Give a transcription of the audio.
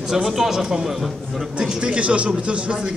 Це ви теж хамили. Тільки що це таке?